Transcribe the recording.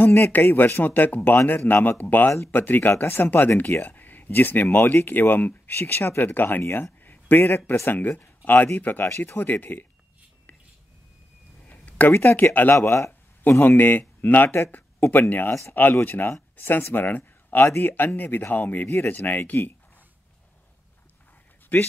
उन्होंने कई वर्षों तक बानर नामक बाल पत्रिका का संपादन किया, जिसमें मौलिक एवं शिक्षाप्रद कहानियां, प्रेरक प्रसंग आदि प्रकाशित होते थे। कविता के अलावा उन्होंने नाटक, उपन्यास, आलोचना, संस्मरण आदि अन्य विधाओं में भी रचनाएं की।